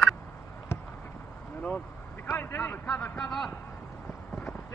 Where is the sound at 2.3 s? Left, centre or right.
Left.